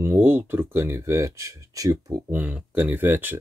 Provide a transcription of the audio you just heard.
Um outro canivete, tipo um canivete